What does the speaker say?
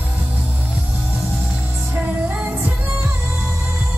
찰랑찰랑.